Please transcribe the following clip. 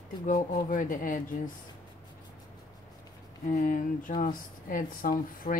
To go over the edges and just add some frame.